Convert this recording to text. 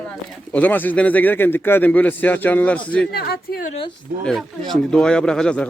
O zaman siz denize giderken dikkat edin, böyle siyah canlılar sizi... Şimdi atıyoruz. Evet. Şimdi doğaya bırakacağız.